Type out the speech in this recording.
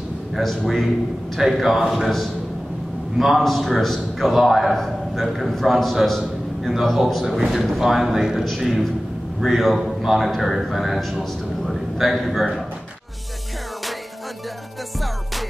As we take on this monstrous Goliath that confronts us in the hopes that we can finally achieve real monetary and financial stability. Thank you very much. Undercurrent, under the surface.